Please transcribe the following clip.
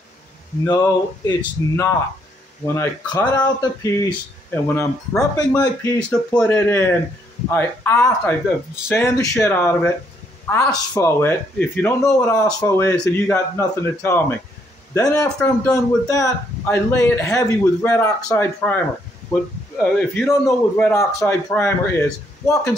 No, it's not. When I cut out the piece and when I'm prepping my piece to put it in, I sand the shit out of it, Ospho it. If you don't know what Ospho is, then you got nothing to tell me. Then after I'm done with that, I lay it heavy with red oxide primer. But if you don't know what red oxide primer is, walk in.